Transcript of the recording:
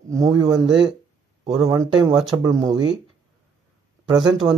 Movie வந்து ஒரு one time watchable movie. Present வந்து.